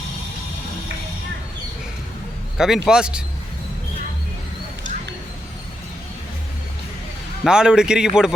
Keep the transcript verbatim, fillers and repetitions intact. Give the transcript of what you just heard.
Kavin fast. நாலு விடு கிறுக்கி போடு.